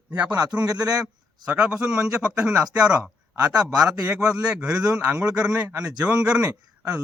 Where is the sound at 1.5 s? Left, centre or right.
Centre.